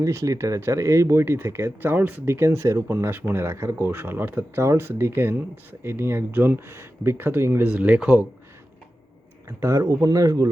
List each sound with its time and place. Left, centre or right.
0.0 s speech: right; by 8.3 s centre
9.5 s speech: right